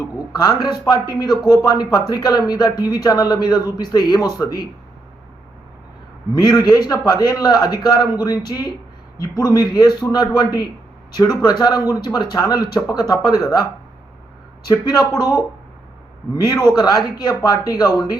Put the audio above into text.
Congress party మీద కోపాన్ని పత్రికల మీద, టీవీ ఛానళ్ళ మీద చూపిస్తే ఏమొస్తుంది? మీరు చేసిన 10 ఏళ్ళ అధికారం గురించి, ఇప్పుడు మీరు చేస్తున్నటువంటి చెడు ప్రచారం గురించి మరి ఛానల్ చెప్పక తప్పదు కదా. చెప్పినప్పుడు మీరు ఒక రాజకీయ పార్టీగా ఉండి.